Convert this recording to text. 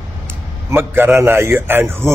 Ma garanayo aan.